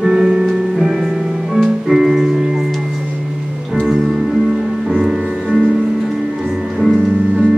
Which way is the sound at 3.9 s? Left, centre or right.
Centre.